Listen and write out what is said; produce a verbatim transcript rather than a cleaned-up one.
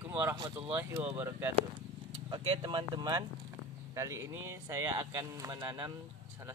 Warahmatullahi wabarakatuh. Oke teman-teman, kali ini saya akan menanam salah